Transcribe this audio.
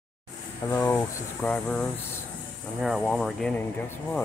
Hello, subscribers. I'm here at Walmart again, and guess what?